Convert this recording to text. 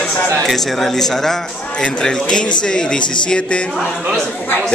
Que se realizará entre el 15 y 17.